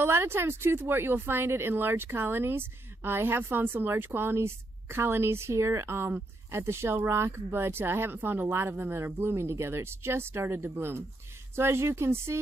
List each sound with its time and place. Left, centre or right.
0.0 s speech: right